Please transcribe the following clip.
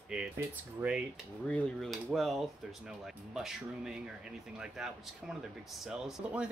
It fits great, really, really well. There's no like mushrooming or anything like that, which is kind of one of their big sells. The only